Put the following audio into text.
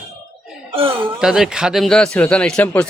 তাদের খাদেম যারা ছিল তারা ইসলাম।